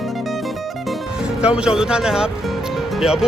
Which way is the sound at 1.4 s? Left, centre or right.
Centre.